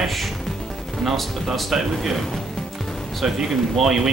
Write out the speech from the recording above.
And they'll stay with you. So if you can, while you're